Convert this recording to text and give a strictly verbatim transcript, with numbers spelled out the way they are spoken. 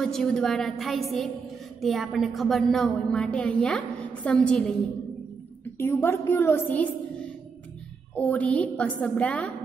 જીવ દ્વારા થાય છે તે આપણને ખબર ન હોય, માટે અહીંયા સમજી લઈએ. ટ્યુબરક્યુલોસિસ, ઓરી, અસબડા.